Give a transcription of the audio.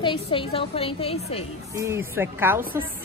36 ao 46. Isso, é calça.